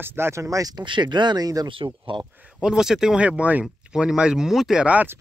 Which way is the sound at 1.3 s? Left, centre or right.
Right.